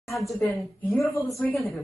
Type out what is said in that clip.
Have been beautiful this weekend. They've been